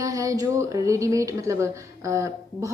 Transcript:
है जो रेडीमेड मतलब बहुत।